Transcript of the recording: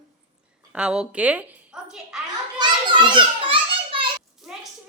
Okay. Okay. Next.